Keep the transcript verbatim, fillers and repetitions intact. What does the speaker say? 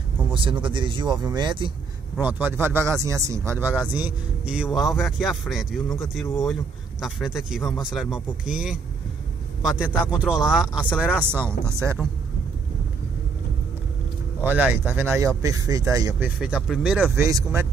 Como você nunca dirigiu, obviamente. Pronto, vai, vai devagarzinho assim, vai devagarzinho. E o alvo é aqui à frente, viu? Nunca tira o olho da frente aqui. Vamos acelerar mais um pouquinho para tentar controlar a aceleração, tá certo? Olha aí, tá vendo aí, ó, perfeito aí, ó, perfeito. A primeira vez, como é que